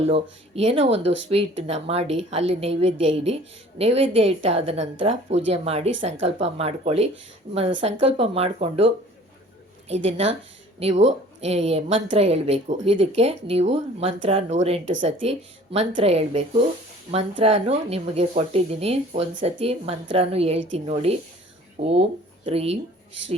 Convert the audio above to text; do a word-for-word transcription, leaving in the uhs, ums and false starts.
ಏನೋ ಒಂದು ಸ್ವೀಟನ್ನ ಮಾಡಿ ಅಲ್ಲಿ ನೈವೇದ್ಯ ಇಡಿ. ನೈವೇದ್ಯ ಇಟ್ಟಾದ ನಂತರ ಪೂಜೆ ಮಾಡಿ ಸಂಕಲ್ಪ ಮಾಡ್ಕೊಳ್ಳಿ. ಮ ಸಂಕಲ್ಪ ಮಾಡಿಕೊಂಡು ಇದನ್ನು ನೀವು ಮಂತ್ರ ಹೇಳಬೇಕು. ಇದಕ್ಕೆ ನೀವು ಮಂತ್ರ ನೂರೆಂಟು ಸತಿ ಮಂತ್ರ ಹೇಳಬೇಕು. ಮಂತ್ರನೂ ನಿಮಗೆ ಕೊಟ್ಟಿದ್ದೀನಿ, ಒಂದು ಸತಿ ಮಂತ್ರನೂ ಹೇಳ್ತೀನಿ ನೋಡಿ. ಓಂ ಹ್ರೀಂ ಶ್ರೀ.